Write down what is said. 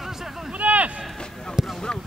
Uderz!